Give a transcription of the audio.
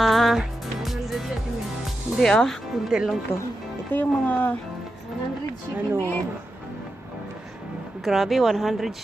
100 Hindi ah, kunti lang to. Ito yung mga 100 ano. Grabe, 100.